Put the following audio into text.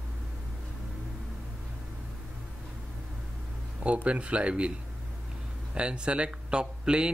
Open flywheel and select top plane.